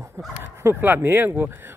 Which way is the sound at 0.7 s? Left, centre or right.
Right.